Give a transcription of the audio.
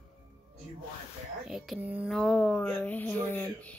Do you want it back? Ignore him.